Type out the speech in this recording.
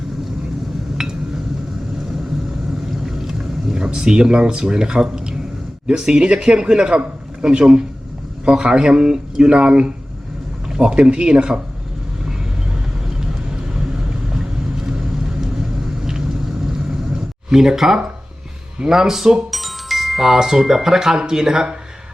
นี่ครับสีกำลังสวยนะครับ เดี๋ยวสีนี้จะเข้มขึ้นนะครับท่านผู้ชม พอขาแฮมยูนาน ออกเต็มที่นะครับ นี่นะครับ น้ำซุป สูตรแบบภัตตาคารจีนนะฮะ